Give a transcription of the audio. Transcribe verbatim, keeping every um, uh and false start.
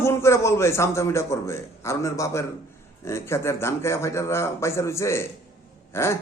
Phone করে বলবে, চামচামিটা করবে, হারুনের বাপের ক্ষেতের ধান খায়া ফাইটাররা বাইসা রয়েছে, হ্যাঁ।